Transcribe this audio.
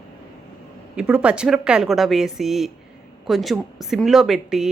ఇప్పుడు పచ్చిమిరపకాయలు కూడా వేసి కొంచెం సిమ్లో పెట్టి.